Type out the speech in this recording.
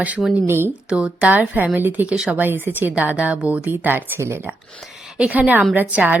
মাসিমণি নেই, তো তার ফ্যামিলি থেকে সবাই এসেছে, দাদা, বৌদি, তার ছেলেরা। এখানে আমরা চার